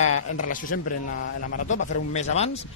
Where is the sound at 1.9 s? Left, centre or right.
Centre.